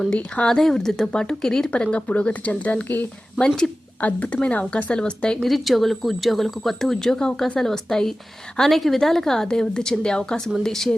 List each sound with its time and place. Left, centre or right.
0.1 s speech: centre
3.4 s speech: centre
4.0 s speech: left
5.5 s speech: centre